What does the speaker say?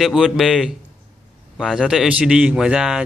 Tiếp USB và giao tiếp LCD. Ngoài ra.